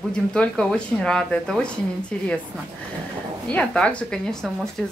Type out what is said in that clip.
Будем только очень рады, это очень интересно. И а также, конечно, можете